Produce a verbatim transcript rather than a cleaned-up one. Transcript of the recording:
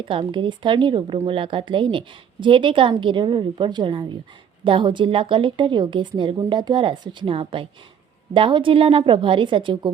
કામગીરી સ્થળની રૂબરૂ મુલાકાત લઈને જે તે કામગીરીનો રિપોર્ટ જણાવ્યો. દાહોદ જિલ્લા કલેક્ટર યોગેશ નિરગુડે દ્વારા સૂચના અપાઈ. દાહોદ જિલ્લાના પ્રભારી સચિવ.